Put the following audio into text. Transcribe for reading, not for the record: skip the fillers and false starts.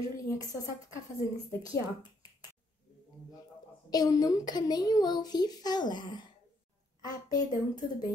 Julinha, que só sabe ficar fazendo isso daqui, ó. Eu nunca nem o ouvi falar. Ah, perdão, tudo bem.